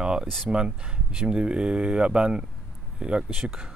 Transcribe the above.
İsmen şimdi ben yaklaşık